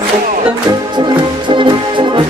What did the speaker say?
(no speech)